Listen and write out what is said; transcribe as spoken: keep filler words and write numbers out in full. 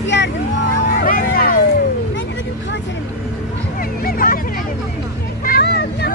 Yardım. Ben də. Mən özüm kaçırım. Kaçırım.